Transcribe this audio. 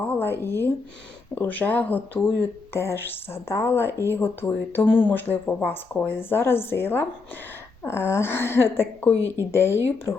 І вже готую теж, згадала і готую. Тому, можливо, вас когось заразила такою ідеєю.